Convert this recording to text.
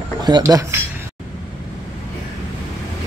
Ya, dah.